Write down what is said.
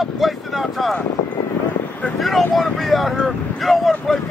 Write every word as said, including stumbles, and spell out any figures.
Wasting our time. If you don't want to be out here, you don't want to play.